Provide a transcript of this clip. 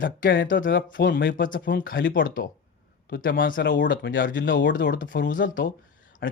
धक्क्याने तो त्याचा फोन, महिपतचा फोन खाली पडतो. तो त्या माणसाला ओढत, म्हणजे अर्जुनला ओढत ओढत फोन उचलतो आणि.